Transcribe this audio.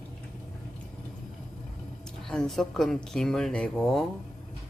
한 소끔 김을 내고.